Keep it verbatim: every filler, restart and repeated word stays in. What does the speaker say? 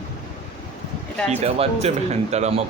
এটা আছে খিদা পাচ্ছে ভ্যানতারামা।